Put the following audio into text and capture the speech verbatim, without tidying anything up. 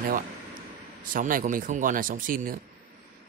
Thấy không ạ? Sóng này của mình không còn là sóng sin nữa.